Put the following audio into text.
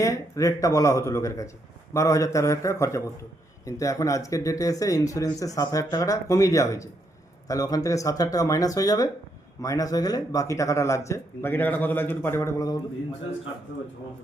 রেটটা বলা হতো লোকের কাছে 12,000 13,000 টাকা খরচা পড়তো, কিন্তু এখন আজকের ডেটে এসে ইন্স্যুরেন্সে 7,000 টাকাটা কমিয়ে দেওয়া হয়েছে। তাহলে ওখান থেকে 7,000 টাকা মাইনাস হয়ে যাবে, মাইনাস হয়ে গেলে বাকি টাকাটা লাগছে। বাকি টাকাটা কত লাগছে একটু পাটে পাটে বলে দাও তো। ইন্স্যুরেন্স কাটতে হবে 6 মাসের।